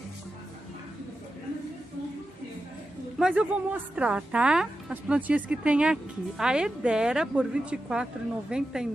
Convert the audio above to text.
Mas eu vou mostrar, tá? As plantinhas que tem aqui. A Hedera por R$ 24,99.